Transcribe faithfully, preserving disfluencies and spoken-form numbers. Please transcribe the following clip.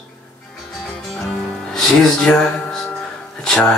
She's just a child.